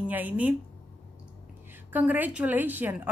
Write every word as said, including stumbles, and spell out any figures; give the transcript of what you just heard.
Ini, "Congratulations.